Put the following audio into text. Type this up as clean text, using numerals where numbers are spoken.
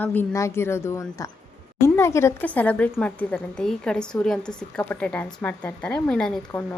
Win ಆಗಿರೋದು ಅಂತ. Win ಆಗಿರೋದಕ್ಕೆ celebrate ಮಾಡ್ತಿದ್ದಾರಂತೆ. ಈ ಕಡೆ ಸೂರ್ಯ ಅಂತೂ ಸಿಕ್ಕಾಪಟ್ಟೆ ಡ್ಯಾನ್ಸ್ ಮಾಡ್ತಾ ಇರ್ತಾರೆ. ಮೀನಾ ನಿಂತ್ಕೊಂಡು.